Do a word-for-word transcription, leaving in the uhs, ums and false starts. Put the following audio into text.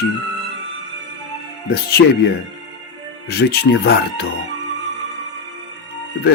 Bez ciebie żyć nie warto.